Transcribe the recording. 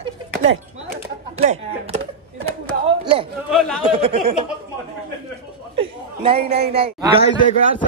ले ले ले। नहीं नहीं नहीं गाइस देखो यार।